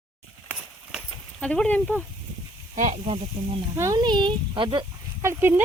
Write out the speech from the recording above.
అది కూడా తెంపు. అవునే. వద్దు. అది పిందె.